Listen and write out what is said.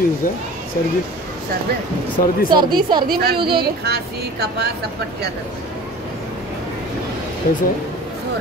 Use है सर्दी। सर्दी। सर्दी, सर्दी में यूज होता है। खांसी, कपास सब पट जाता है। कैसे?